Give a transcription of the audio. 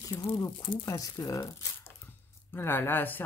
Qui vaut le coup parce que voilà, là, c'est